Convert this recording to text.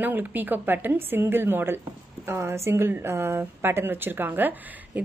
உங்களுக்கு peacock pattern single model single pattern வச்சுருக்காங்க.